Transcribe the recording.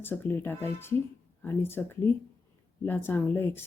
चकली टाकायची आणि चकलीला चांगलं एक.